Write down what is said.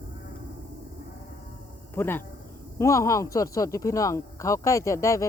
พุ่นน่ะ งัวฮ้องสดๆ อยู่พี่น้อง เขาใกล้จะได้เว